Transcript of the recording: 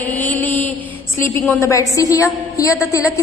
Daily sleeping on the bed. See here the tilak.